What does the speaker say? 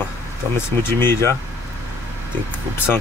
Toma esse multimídia, ó. Tem opção.